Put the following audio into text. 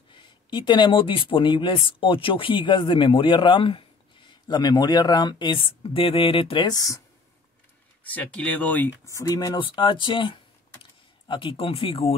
Y tenemos disponibles 8 GB de memoria RAM. La memoria RAM es DDR3. Si aquí le doy free -h, aquí configura.